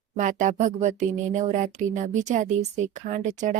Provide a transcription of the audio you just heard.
માતા ભગવતીને નવરાત્રિના બીજા દિવસે ખાંડ ચડાવી.